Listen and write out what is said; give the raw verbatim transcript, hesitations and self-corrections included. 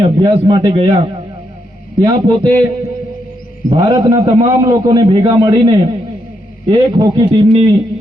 અભ્યાસ માટે ગયા. ત્યાં પોતે ભારતના તમામ લોકોને ભેગા મળીને એક હોકી ટીમની.